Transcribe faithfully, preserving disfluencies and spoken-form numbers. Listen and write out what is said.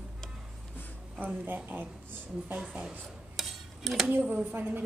On the edge, on the face edge. Using your rule, find the middle.